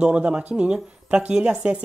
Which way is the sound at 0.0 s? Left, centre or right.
Centre.